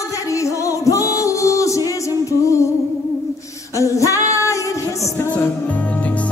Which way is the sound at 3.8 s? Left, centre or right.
Left.